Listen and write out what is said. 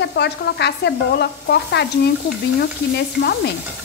Você pode colocar a cebola cortadinha em cubinho aqui nesse momento.